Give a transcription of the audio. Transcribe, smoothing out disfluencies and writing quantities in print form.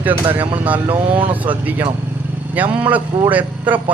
എന്താ, നമ്മൾ നല്ലോണം ശ്രദ്ധിക്കണം. നമ്മളെ കൂടെ എത്ര.